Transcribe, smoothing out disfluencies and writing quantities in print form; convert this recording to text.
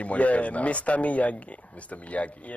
Yeah, now. Mr. Miyagi. Mr. Miyagi.